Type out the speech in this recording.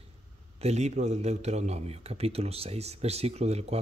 Del libro del Deuteronomio, capítulo 6, versículo del 4.